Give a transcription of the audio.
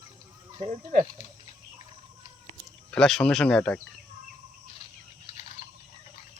ফেলার সঙ্গে সঙ্গে অ্যাটাক।